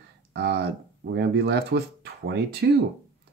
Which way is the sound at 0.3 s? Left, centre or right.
Right.